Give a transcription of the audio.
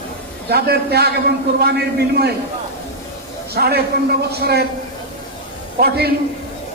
যাদের ত্যাগ এবং কুরবানির বিনিময়ে 15.5 বছরের কঠিন।